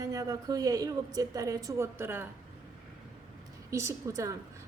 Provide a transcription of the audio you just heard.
그해 일곱째 달에 죽었더라. 29장.